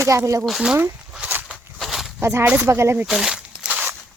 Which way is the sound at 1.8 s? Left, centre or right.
Centre.